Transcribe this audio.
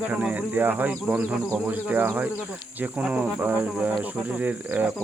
এখানে দেওয়া হয়, বন্ধন কবচ দেওয়া হয়। যে কোনো শরীরের।